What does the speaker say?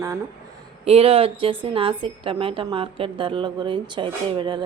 ఈరోజు వచ్చేసి నాసిక్ టమాటా మార్కెట్ ధరల గురించి అయితే వీడియోలో.